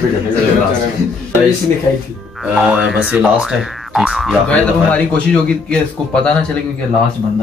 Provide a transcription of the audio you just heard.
इसने खाई थी। बस ये लास्ट है। ठीक, तो हमारी कोशिश होगी कि इसको पता ना चले क्योंकि लास्ट बंदा।